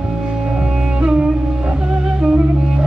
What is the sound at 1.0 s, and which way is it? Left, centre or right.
Music, right.